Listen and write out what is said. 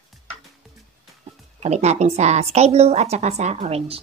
Kabit natin sa sky blue at saka sa orange.